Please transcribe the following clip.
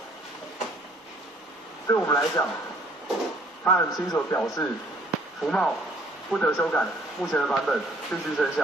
对我们来讲，他很清楚地表示，服贸不得修改，目前的版本必须生效。